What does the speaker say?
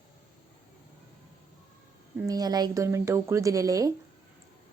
मी याला 1-2 मिनटं उकळू दिलेले आहे.